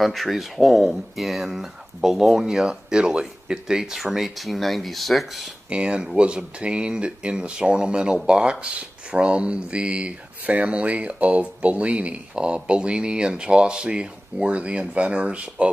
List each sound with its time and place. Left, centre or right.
0.0 s speech: centre
5.7 s speech: centre